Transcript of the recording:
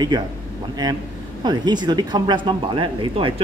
一樣揾 M。當然牽涉到啲 complex number 咧，你都係將。